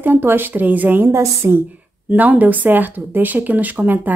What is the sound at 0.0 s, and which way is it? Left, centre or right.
A woman's voice, right.